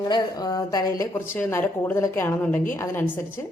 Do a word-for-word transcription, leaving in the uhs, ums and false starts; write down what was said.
നിങ്ങളുടെ തലയിൽ കുറച്ച് നര കൂടുതലൊക്കെ ആണെന്നുണ്ടെങ്കിൽ അതിനനുസരിച്ച്.